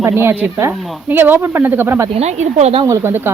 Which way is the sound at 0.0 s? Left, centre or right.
Right.